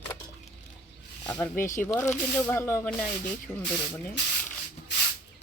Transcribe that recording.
আবার বেশি বড় দিলেও ভালো হবে না, এটাই সুন্দর হবে না।